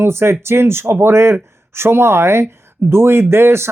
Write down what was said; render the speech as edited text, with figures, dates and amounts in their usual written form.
ইউনূসের চীন সফরের সময় দুই দেশ